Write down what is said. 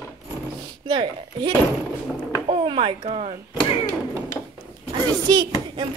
There, hit it. Oh my god. As you see, in